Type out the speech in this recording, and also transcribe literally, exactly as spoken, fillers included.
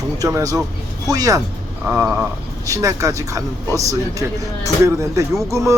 종점에서 호이안 아, 시내까지 가는 버스 이렇게 두 개로 되는데 요금은.